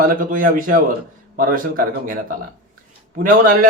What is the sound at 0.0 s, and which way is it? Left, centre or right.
Speech, right.